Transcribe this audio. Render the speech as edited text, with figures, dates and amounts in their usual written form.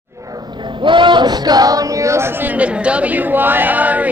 World Skull, and you're listening to WYRE.